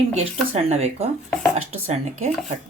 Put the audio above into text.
ನಿಮ್ಗೆ ಎಷ್ಟು ಸಣ್ಣ ಬೇಕೋ ಅಷ್ಟು ಸಣ್ಣಕ್ಕೆ ಕಟ್.